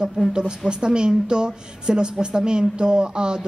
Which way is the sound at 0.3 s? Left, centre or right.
Right.